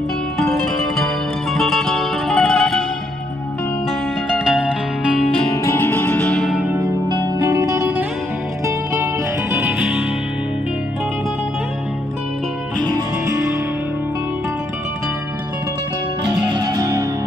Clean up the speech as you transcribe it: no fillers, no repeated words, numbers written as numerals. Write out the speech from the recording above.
(no speech)